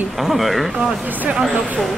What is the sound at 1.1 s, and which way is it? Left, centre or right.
Speech, right.